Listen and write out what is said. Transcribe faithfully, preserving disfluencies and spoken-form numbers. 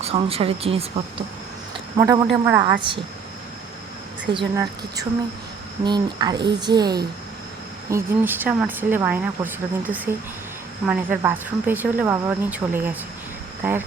সংসারের জিনিসপত্র মোটামুটি আমার আছে, সেই জন্য আর কিছু আমি নিইনি। আর এই যে এই এই জিনিসটা আমার ছেলে বায়না করছিলো, কিন্তু সে মানে তার বাথরুম পেয়েছে বলে বাবা নিয়ে চলে গেছে, তাই আর।